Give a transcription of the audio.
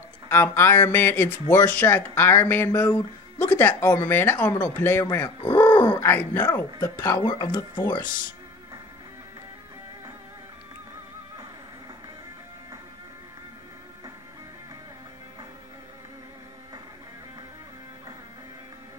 Iron Man, it's Rorschach Iron Man mode. Look at that armor, man. That armor don't play around. Ooh, I know. The power of the Force.